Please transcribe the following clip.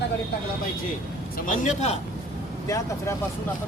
गाडीत टाकला पाहिजे, अन्यथा त्या कचऱ्यापासून आपण.